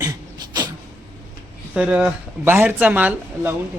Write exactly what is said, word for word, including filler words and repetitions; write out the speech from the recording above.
तर अ, बाहेरचा माल लावून ठेव.